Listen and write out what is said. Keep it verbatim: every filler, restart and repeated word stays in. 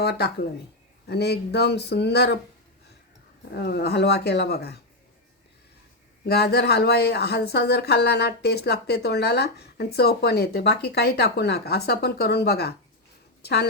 टाकलं मी आणि एकदम सुंदर हलवा केला बघा. गाजर हलवा असा जर खाल्ला ना, टेस्ट लागते तोंडाला आणि चव पण येते. बाकी काही टाकू नका, असं पण करून बघा, छान.